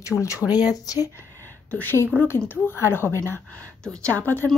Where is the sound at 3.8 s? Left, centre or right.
Centre.